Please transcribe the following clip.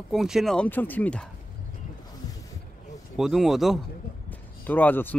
꽁치는 엄청 튑니다. 고등어도 돌아와 줬습니다.